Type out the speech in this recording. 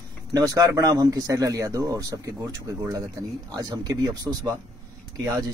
नमस्कार, प्रणाम। हम खेसारी लाल यादव और सबके गोड़ छुके गोड़ लगतनी। आज हमके भी अफसोस बा कि आज।